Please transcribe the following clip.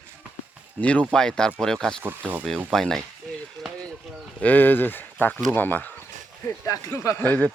নিরুপায়, তারপরেও কাজ করতে হবে, উপায় নাই। এই যে টাকলু মামা, এই যে।